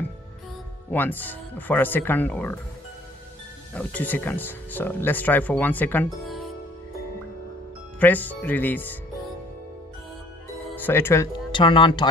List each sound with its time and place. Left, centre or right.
0.9 s speech: centre
3.7 s speech: centre
8.0 s speech: centre
10.8 s speech: centre